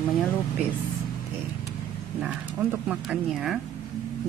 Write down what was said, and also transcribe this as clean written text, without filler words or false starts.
Namanya lupis. Oke. Nah, untuk makannya.